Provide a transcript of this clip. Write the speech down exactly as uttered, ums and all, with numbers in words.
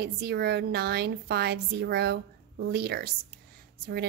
zero nine five zero liters. So we're gonna